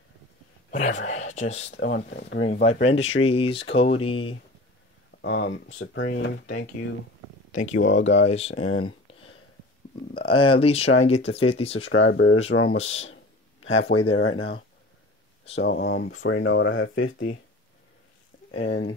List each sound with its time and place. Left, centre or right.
0.7 s speech: left
1.8 s speech: left
2.6 s speech: left
5.2 s speech: left
7.5 s speech: left
7.8 s speech: left
8.3 s speech: left
10.9 s speech: left
11.3 s speech: left
11.8 s speech: left
15.6 s speech: left
18.5 s speech: left